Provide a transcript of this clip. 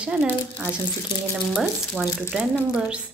Channel. आज हम सीखेंगे numbers 1 to 10 numbers.